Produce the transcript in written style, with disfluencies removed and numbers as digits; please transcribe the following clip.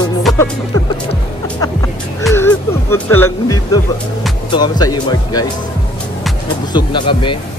Mukha. Punta lang dito ba? Ito kami sa E-Mart, guys. Mabusog na kami.